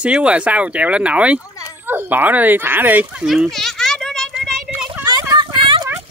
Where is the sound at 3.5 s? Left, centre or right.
Centre.